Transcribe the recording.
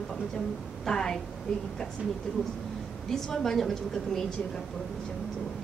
Nampak macam tie, dia ikat sini terus. This one banyak macam ke kemeja ke apa macam tu.